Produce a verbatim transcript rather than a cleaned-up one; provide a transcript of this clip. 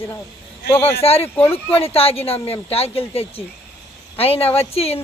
ఒక్కొక్కసారి కొనుక్కొని తాగినాం మేము ట్యాంకులు తెచ్చి. ఆయన వచ్చి.